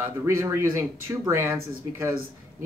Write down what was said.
The reason we're using two brands is because